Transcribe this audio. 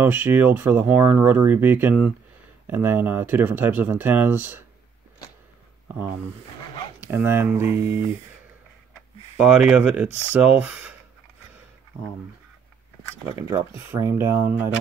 Shield for the horn, rotary beacon, and then two different types of antennas. And then the body of it itself. If I can drop the frame down, I don't